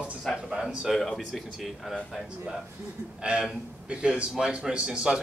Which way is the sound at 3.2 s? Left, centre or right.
Centre.